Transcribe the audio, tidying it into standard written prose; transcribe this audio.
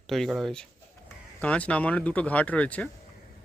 তৈরি করা হয়েছে। কাঁচ নামানোর দুটো ঘাট রয়েছে।